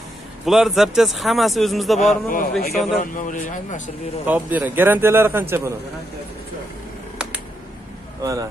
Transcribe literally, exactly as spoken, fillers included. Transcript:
Bular zapchast hammasi o'zimizda bormi O'zbekistonda? Agar nima bo'ladigan almashtirib beraveramiz. Topib beradi. Garantiyalari qancha buni? Mana.